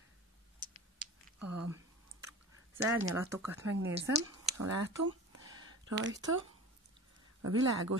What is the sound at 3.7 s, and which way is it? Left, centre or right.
Speech, right.